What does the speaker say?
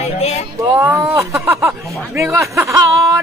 Bo, mi ko.